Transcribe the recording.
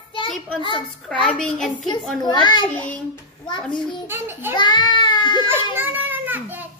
Keep on subscribing and keep on watching. Watching. And bye. Wait, no, not yet.